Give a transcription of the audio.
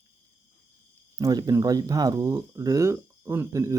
ไม่ว่าจะเป็น 125 หรือรุ่นอื่นๆ